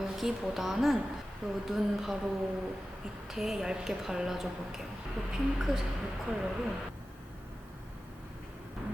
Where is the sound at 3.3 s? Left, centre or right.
Centre.